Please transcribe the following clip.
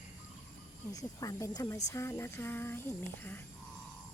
นี่คือความเป็นธรรมชาตินะคะ เห็นไหมคะ